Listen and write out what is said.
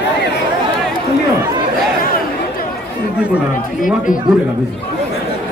Ndio. Ni watu bure kabisa.